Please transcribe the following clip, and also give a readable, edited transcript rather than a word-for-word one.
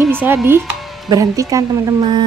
Bisa diberhentikan teman-teman.